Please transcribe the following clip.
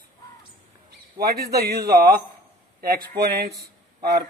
What is the use of exponents or